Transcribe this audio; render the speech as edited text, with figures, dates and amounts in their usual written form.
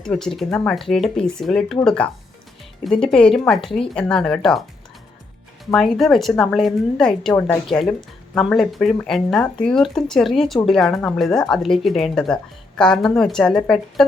വെച്ചിരിക്കുന്ന മഠരിയുടെ പീസുകൾ ഇട്ട് കൊടുക്കാം. ഇതിന്റെ പേരും മഠരി എന്നാണ് കേട്ടോ. മൈദ വെച്ച് നമ്മൾ എന്ത് ഐറ്റം ഉണ്ടാക്കിയാലും നമ്മളെപ്പോഴും എണ്ണ തീർത്തും ചെറിയ ചൂടിലാണ് നമ്മളിത് അതിലേക്ക് ഇടേണ്ടത്. കാരണം എന്ന് വെച്ചാൽ പെട്ടെന്ന്.